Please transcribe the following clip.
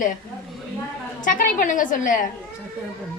சர்க்கரை பண்ணுங்க சொல்லு.